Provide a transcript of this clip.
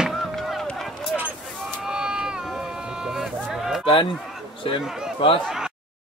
Ben sem hvað?